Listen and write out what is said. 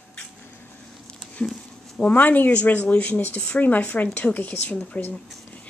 Well, my New Year's resolution is to free my friend Togekiss from the prison.